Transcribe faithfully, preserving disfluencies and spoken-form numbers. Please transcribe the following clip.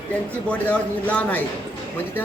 त्यांची बॉडी ही लहान आहे, म्हणजे.